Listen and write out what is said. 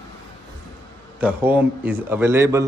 The home is available.